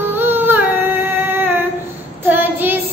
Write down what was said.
था जिस।